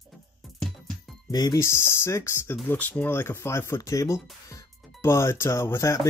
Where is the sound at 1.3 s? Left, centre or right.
Left.